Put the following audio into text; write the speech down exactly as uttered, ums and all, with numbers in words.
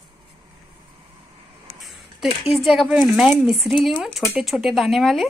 तो इस जगह पे मैं मिश्री ली हूँ छोटे छोटे दाने वाले।